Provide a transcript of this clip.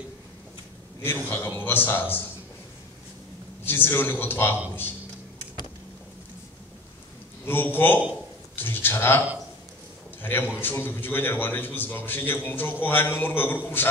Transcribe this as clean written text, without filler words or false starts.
Nirukaga mu basaza. Mpyisi rero niko twahuye, nuko turicara hariya mu Bicumbi ku Kigo Nyarwanda cy'Ubuzima Bushingiye ku Muco, kuko hari no mu rwego rw'ubushakashatsi.